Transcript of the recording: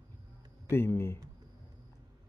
Pay me.